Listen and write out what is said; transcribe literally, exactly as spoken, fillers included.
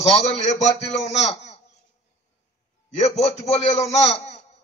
సోదరులు ఏ పార్టీలో ఉన్నా, ఏ పోర్ట్ఫోలియోలో ఉన్నా.